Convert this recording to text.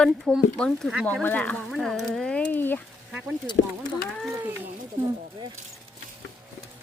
นพุ่มเบิ้งถึกมองมาละ หักให้มันถึกหมองมัน เอ้ย หักมันถือหมองมันบ่หักมันบ่ถือหมองมันก็บ่ออกเลย